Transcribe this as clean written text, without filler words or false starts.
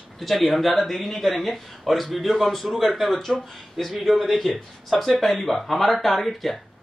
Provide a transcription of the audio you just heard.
तो चलिए हम ज्यादा देरी नहीं करेंगे और इस वीडियो को हम शुरू करते हैं बच्चों। इस वीडियो में देखिए, सबसे पहली बात हमारा टारगेट क्या है?